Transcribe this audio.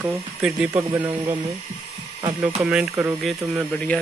को फिर दीपक बनाऊंगा मैं। आप लोग कमेंट करोगे तो मैं बढ़िया।